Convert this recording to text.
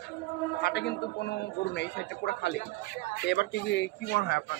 হাটে কিন্তু কোনো গরু নেই, সেটা পুরো খালি। তো এবার কি কি মনে হয় আপনার?